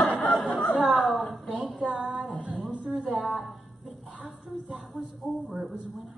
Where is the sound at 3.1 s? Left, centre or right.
Centre.